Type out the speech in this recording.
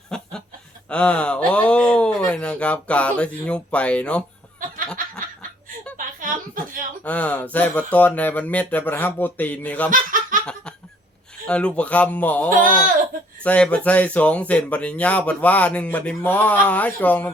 โอ้ยนะครับ กาดแล้วสิยุบไปเนาะ ปลาคำ ปลาคำ ใส่ปลาตอนในมันเม็ดแต่ปลาห้าโปรตีนนี่ครับ ลูกประคำหมอ ใส่ปลาใส่สองเส้นบัดนี้ยาวบัดว่าหนึ่งบัดนี้หมอจอง